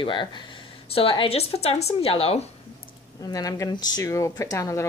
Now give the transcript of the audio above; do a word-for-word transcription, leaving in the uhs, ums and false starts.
So I just put down some yellow, and then I'm going to put down a little